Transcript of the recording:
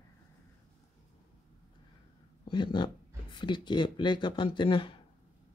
Og hérna fylgi ég bleika bandinu.